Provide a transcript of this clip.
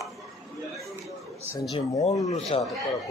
སེང་ཆེན་མོལ་ས་དེ་ཀ་ར།